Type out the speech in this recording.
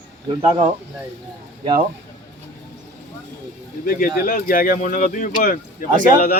घेऊन टाका हो, या हो. ते घेतीलच, घ्या घ्या म्हणू नका तुम्ही पण. ते पण असं? घ्यायला.